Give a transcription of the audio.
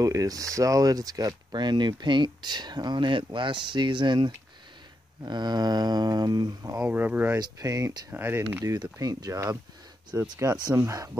Is solid. It's got brand new paint on it last season. All rubberized paint. I didn't do the paint job, so it's got some.